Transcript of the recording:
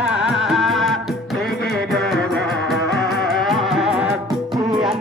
Gigi dogo. Sian.